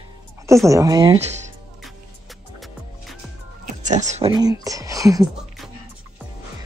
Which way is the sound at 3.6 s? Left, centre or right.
Right.